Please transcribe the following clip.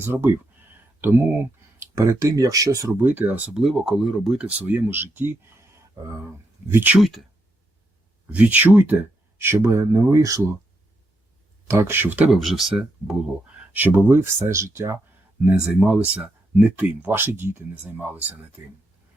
Зробив. Тому перед тим, як щось робити, особливо коли робити в своєму житті, відчуйте. Відчуйте, щоб не вийшло так, що в тебе вже все було, щоб ви все життя не займалися не тим, ваші діти не займалися не тим.